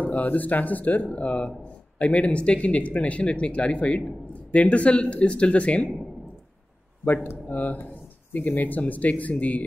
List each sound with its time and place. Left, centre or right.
0.0 s speech: left
7.4 s speech: left